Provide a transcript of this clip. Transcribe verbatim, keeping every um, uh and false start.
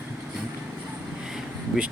Wish.